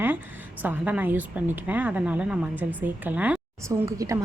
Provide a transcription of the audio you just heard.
So அதை நான் use பண்ணிக்குவேன். அதனால் நான் மஞ்சள் சேர்க்கலை. ஸோ உங்ககிட்ட.